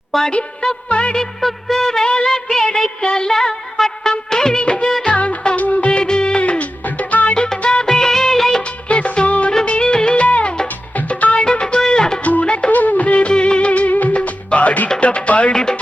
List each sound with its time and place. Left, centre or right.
0.3 s music: left
1.1 s music: centre
4.1 s music of bollywood: centre; by 5.4 s left
5.5 s music: left
6.0 s music: left
7.3 s music: left
7.9 s music of bollywood: centre
8.6 s music of bollywood: left
9.6 s music: left
10.2 s music: left
11.4 s music: left
12.2 s music: left